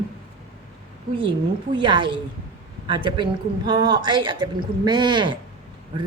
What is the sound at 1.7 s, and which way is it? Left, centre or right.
Speech, centre.